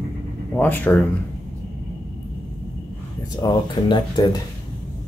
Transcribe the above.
Washroom. It's all connected.